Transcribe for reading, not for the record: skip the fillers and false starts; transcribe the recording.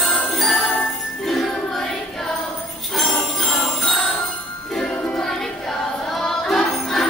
Who wouldn't go? Oh, oh, oh. Who wouldn't go?